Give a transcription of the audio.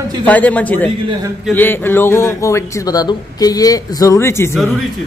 फायदेमंद चीज़ है। ये लोगों को एक चीज़ बता दूं कि ये ज़रूरी चीज़ है।